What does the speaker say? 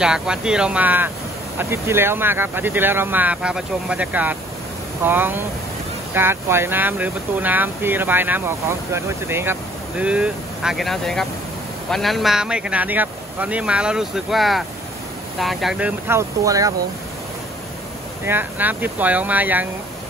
จากวันที่เรามาอาทิตย์ที่แล้วมาครับอาทิตย์ที่แล้วเรามาพาประชมบรรยากาศ ของ การปล่อยน้ำหรือประตูน้ำที่ระบายน้ำออกของเขื่อนห้วยเสนงครับหรืออ่างเก็บน้ำเสนงครับ วันนั้นมาไม่ขนาดนี้ครับตอนนี้มาแล้วรู้สึกว่า ต่างจากเดิมเท่าตัวเลยครับผม นี่ฮะน้ำที่ปล่อยออกมาอย่าง